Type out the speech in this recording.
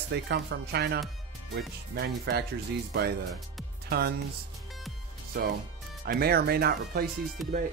They come from China, which manufactures these by the tons. So I may or may not replace these today.